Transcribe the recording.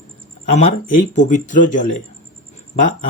আমার এই পবিত্র জলে বা।